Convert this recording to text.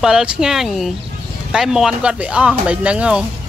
7ឆ្ងាញ់តែមន់គាត់វាអស់មិនហ្នឹងហ៎។